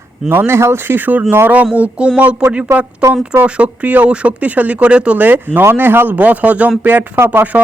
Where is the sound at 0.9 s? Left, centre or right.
Right.